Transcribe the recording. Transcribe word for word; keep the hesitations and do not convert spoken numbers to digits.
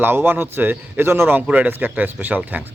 লাভবান হচ্ছে। এজন্য রংপুর রাইডার্সকে একটা স্পেশাল thanks.